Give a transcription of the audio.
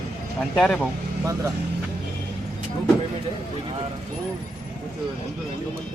आणि त्या रे भाऊ? 15.